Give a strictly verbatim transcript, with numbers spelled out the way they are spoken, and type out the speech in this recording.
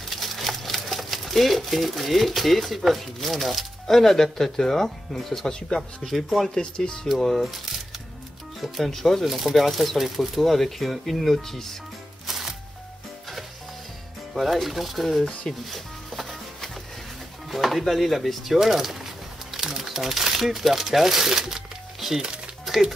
Et, et, et, et c'est pas fini, on a un adaptateur, donc ce sera super parce que je vais pouvoir le tester sur, euh, sur plein de choses, donc on verra ça sur les photos avec une, une notice. Voilà, et donc euh, c'est vide. On va déballer la bestiole. Donc c'est un super casque qui est très